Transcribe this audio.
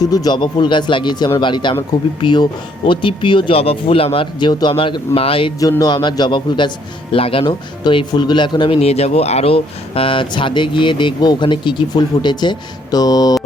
শুধু জবা ফুল গাছ লাগিয়েছি আমার বাড়িতে। আমার খুবই প্রিয়, অতি প্রিয় জবা ফুল আমার, যেহেতু আমার মায়ের জন্য আমার জবা ফুল গাছ লাগানো। তো এই ফুলগুলো এখন আমি নিয়ে যাব, আরও ছাদে গিয়ে দেখবো ওখানে কি কি ফুল ফুটেছে। তো।